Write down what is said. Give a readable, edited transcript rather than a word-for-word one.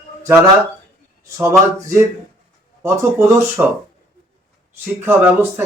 যারা সমাজের পথপ্রদর্শক, শিক্ষা ব্যবস্থা।